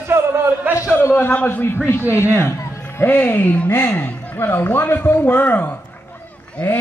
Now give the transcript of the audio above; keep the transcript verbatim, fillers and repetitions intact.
Show the Lord, let's show the Lord how much we appreciate him. Amen. What a wonderful world.